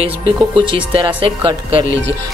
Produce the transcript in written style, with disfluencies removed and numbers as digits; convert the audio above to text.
USB को कुछ इस तरह से कट कर लीजिए।